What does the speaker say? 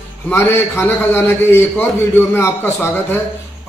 हमारे खाना खजाना के एक और वीडियो में आपका स्वागत है।